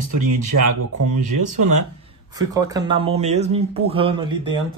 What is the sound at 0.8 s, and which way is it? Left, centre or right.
Speech, right.